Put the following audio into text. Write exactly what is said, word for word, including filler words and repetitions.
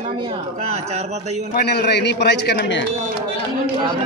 का चार बार दयो। फाइनल रे नी प्राइज का नमिया।